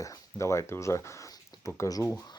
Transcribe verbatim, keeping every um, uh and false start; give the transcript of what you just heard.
Давайте вже покажу.